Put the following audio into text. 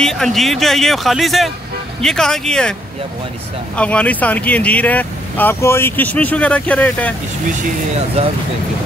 अंजीर जो है ये खालिस है, ये कहाँ की है? ये अफगानिस्तान। अफगानिस्तान की अंजीर है। आपको ये किशमिश वगैरह क्या रेट है? किशमिश 1000 रुपये किलो।